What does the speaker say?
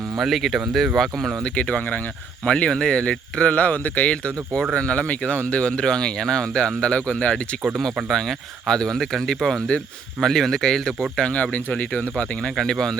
மல்லிக்கிட்ட வந்து வாக்குமூலம் வந்து கேட்டு வாங்குறாங்க. மல்லி வந்து லிட்ரலாக வந்து கையெழுத்து வந்து போடுற நிலைமைக்கு தான் வந்து வந்துடுவாங்க. ஏன்னா வந்து அந்த அளவுக்கு வந்து அடித்து கொடுமை பண்ணுறாங்க. அது வந்து கண்டிப்பாக வந்து மல்லி வந்து கையெழுத்து போட்டாங்க அப்படின்னு சொல்லிட்டு வந்து பார்த்தீங்கன்னா கண்டிப்பாக வந்து.